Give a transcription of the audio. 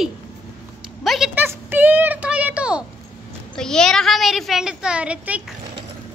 भाई कितना स्पीड था ये तो। तो ये रहा मेरी फ्रेंड ऋत्विक।